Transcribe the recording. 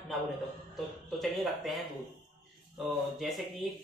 ना भूलें। तो चलिए रखते हैं दूर। तो जैसे कि।